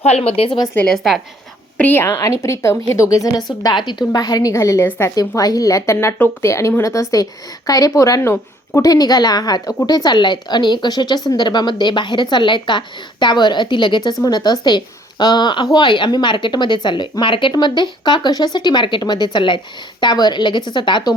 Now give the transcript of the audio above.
हॉलमध्येच बसलेले असतात. प्रिया आणि प्रीतम हे दोघेजणंसुद्धा तिथून बाहेर निघालेले असतात. तेव्हा अहिल्या त्यांना टोकते आणि म्हणत असते, काय रे पोरांनो, कुठे निघाला आहात, कुठे चाललायत आणि कशाच्या संदर्भामध्ये बाहेर चाललायत का? त्यावर ती लगेचच म्हणत असते, हो आई, आम्ही मार्केटमध्ये चाललोय. मार्केटमध्ये का, कशासाठी मार्केटमध्ये चाललायत? त्यावर लगेचच आता तो